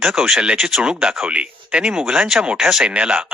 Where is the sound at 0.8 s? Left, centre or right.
Right.